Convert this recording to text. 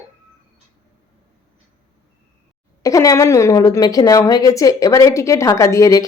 এখানে আমার নুন হলুদ মেখে নেওয়া হয়ে গেছে। এবার এটিকে ঢাকা দিয়ে রেখে